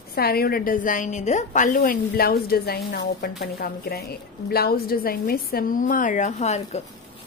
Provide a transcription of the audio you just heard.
சாரியோட டிசைன் இது. பல்லு and blouse design நான் ஓப்பன் பண்ணி காமிக்கிறேன். பிளவுஸ் டிசைனுமே செம்ம அழகாக இருக்கு.